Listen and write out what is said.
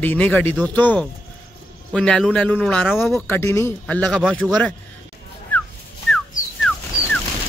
नहीं कटी दोस्तों, कोई नैलू नैलू उड़ा रहा होगा, वो कटी नहीं, अल्लाह का बहुत शुक्र है।